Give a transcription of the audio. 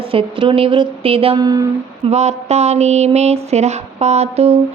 శత్రునివృత్తిదం. వార్తాళీ మే శిరః పాతు.